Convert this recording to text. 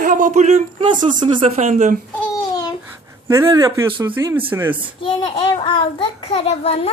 Merhaba Bloom, nasılsınız efendim? İyiyim. Neler yapıyorsunuz, iyi misiniz? Yeni ev aldık, karavanı.